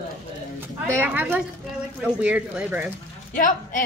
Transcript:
They have like a weird flavor. Yep.